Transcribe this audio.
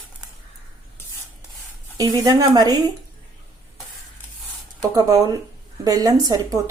ఈ విధంగా మరి ఒక బౌల్ బెల్లం సరిపోతుంది.